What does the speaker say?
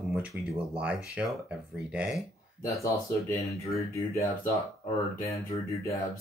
In which we do a live show every day. That's also Dan and Drew Do Dabs or Dan Drew Do Dabs.